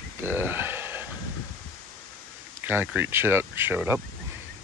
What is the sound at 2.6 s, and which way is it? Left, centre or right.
Speech, centre.